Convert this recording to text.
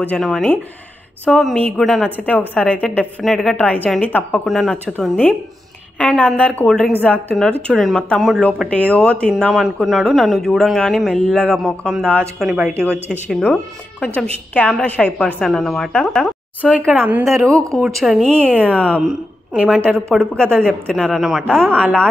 భోజనం అని. సో మీకు కూడా నచ్చితే ఒకసారి అయితే డెఫినెట్గా ట్రై చేయండి, తప్పకుండా నచ్చుతుంది. అండ్ అందరు కూల్ డ్రింక్స్ తాగుతున్నారు. చూడండి మా తమ్ముడు లోపట ఏదో తిందాం అనుకున్నాడు, నన్ను చూడంగానే మెల్లగా ముఖం దాచుకొని బయటికి వచ్చేసిండు. కొంచెం camera shy person అనమాట. సో ఇక్కడ అందరూ కూర్చొని ఏమంటారు పొడుపు కథలు చెప్తున్నారు అనమాట. ఆ.